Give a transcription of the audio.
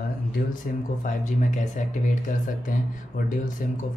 Dual SIM को 5G में कैसे एक्टिवेट कर सकते हैं और ड्यूल सिम को।